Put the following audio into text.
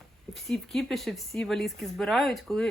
Всі в кіпіші, всі валізки збирають, коли.